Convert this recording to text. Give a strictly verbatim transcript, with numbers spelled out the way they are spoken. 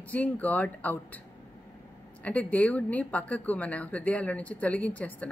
Edging God out అంటే దేవుడిని పక్కకు మన హృదయాల నుంచి తొలగించేస్తున్నాం.